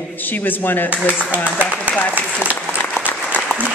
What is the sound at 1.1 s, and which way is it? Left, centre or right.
Speech, right.